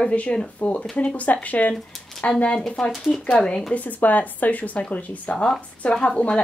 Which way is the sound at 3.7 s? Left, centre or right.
Left.